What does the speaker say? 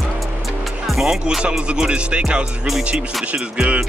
My uncle was telling us to go to the steakhouse. It's really cheap, so the shit is good.